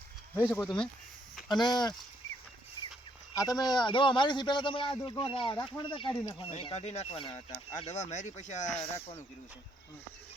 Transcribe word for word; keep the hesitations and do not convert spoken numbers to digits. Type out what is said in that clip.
જોઈ શકો તમે. અને આ તમે દવા મારી હતી પહેલાં તમે આ ગવાર રાખવાના હતા, કાઢી નાખવાના હતા? કાઢી નાખવાના હતા. આ દવા મારી પછી આ રાખવાનું કર્યું છે.